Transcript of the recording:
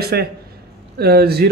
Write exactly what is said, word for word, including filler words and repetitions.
है।